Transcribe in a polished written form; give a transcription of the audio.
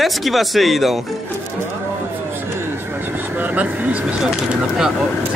Wasze idą. Przyszłaś, już martwiliśmy się o ciebie, naprawdę.